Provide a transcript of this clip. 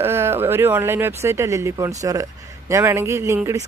ഒരു online website അല്ലേ lily porn store. ഞാൻ വേണമെങ്കിൽ ലിങ്ക്